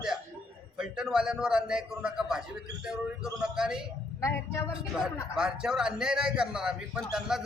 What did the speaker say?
द्या. फलटणवाल्यांवर अन्याय करू नका, भाजी विक्रेत्यावर करू नका आणि बाहेरच्यावर बी करू नका. बाहेरच्यावर अन्याय नाही करणार आम्ही, पण त्यांना.